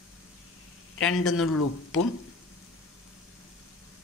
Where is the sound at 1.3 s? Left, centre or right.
Left.